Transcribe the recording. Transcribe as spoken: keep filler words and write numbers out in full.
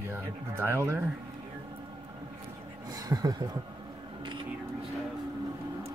Uh, the dial there.